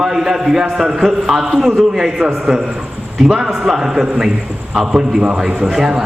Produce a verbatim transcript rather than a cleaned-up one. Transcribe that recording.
दिवाळीला दिव्यासारखं आतून उजळून यायचं असतं. दिवा नसला हरकत नाही, आपण दिवा व्हायचं असतं. क्या.